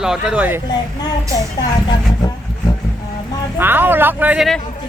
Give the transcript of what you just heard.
หลอดซะด้วยดิ แปลกหน้าแปลกตากันนะคะ มาด้วย เอาล็อกเลยทีนี้